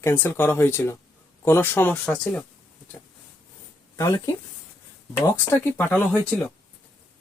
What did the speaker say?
Cancel করা হয়েছিল? কোনো সমস্যা ছিল? আচ্ছা, তাহলে কি বক্সটা কি পাঠানো হয়েছিল?